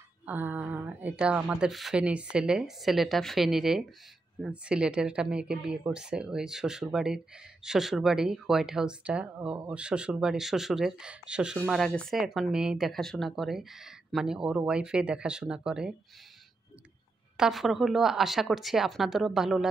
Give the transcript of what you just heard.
এটা আমাদের ফেনীর ছেলেটা ফেনীরে সিলেটের একটা মেয়েকে বিয়ে করছে। ওই শ্বশুরবাড়ি হোয়াইট হাউসটা, ও শ্বশুরবাড়ি শ্বশুর মারা গেছে, এখন মেয়ে দেখাশোনা করে, মানে ওর ওয়াইফে দেখাশোনা করে। তারপর হলো আশা করছি আপনাদেরও ভালো।